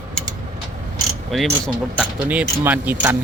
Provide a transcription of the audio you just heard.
วันนี้มาส่งรถตักตัวนี้ประมาณกี่ตัน